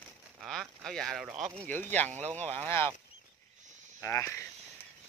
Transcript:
Đó, áo dài đầu đỏ cũng dữ dằn luôn các bạn thấy không? À.